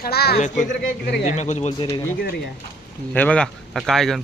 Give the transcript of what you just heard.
अबे, हिंदी में कुछ बोलते रहे ना. हे बघा, हा काय घेऊन.